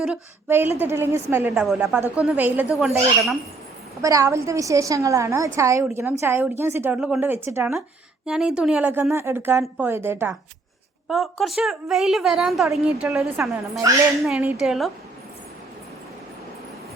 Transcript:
ഒരു വെയിലത്തിട്ടില്ലെങ്കിൽ സ്മെല്ലുണ്ടാവുമല്ലോ. അപ്പോൾ അതൊക്കെ ഒന്ന് വെയിലത്ത് കൊണ്ടുപോയി ഇടണം. അപ്പോൾ രാവിലത്തെ വിശേഷങ്ങളാണ്. ചായ കുടിക്കണം. ചായ കുടിക്കാൻ സിറ്റൗട്ടിൽ കൊണ്ട് വെച്ചിട്ടാണ് ഞാൻ ഈ തുണികളൊക്കെ ഒന്ന് എടുക്കാൻ പോയത് കേട്ടോ. അപ്പോൾ കുറച്ച് വെയിൽ വരാൻ തുടങ്ങിയിട്ടുള്ളൊരു സമയമാണ്. മെല്ലെ ഒന്ന് എണീറ്റേ ഉള്ളൂ.